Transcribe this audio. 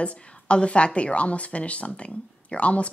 Of the fact that you're almost finished something. You're almost